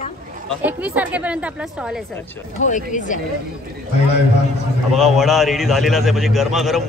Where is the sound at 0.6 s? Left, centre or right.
Centre.